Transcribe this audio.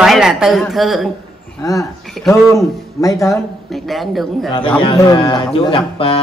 Gọi là tư thương. Thương mới đến. Mới đến, đúng rồi. Rồi bây giờ thương là chú gặp.